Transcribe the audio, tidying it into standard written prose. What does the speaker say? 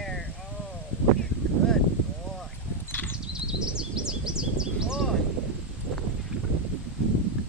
Oh, what a good boy. Boy.